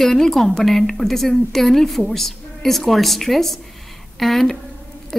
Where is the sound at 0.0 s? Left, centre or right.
Centre.